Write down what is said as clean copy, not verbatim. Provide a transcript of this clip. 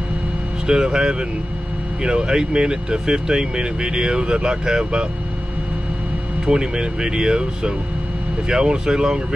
Instead of having, you know, 8-minute to 15-minute videos, I'd like to have about 20-minute videos. So if y'all want to see longer